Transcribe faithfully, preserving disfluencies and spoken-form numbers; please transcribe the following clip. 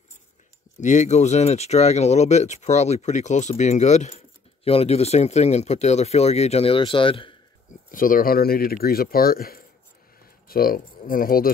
The eight goes in, it's dragging a little bit. It's probably pretty close to being good. You wanna do the same thing and put the other feeler gauge on the other side. So they're a hundred eighty degrees apart. So I'm gonna hold this.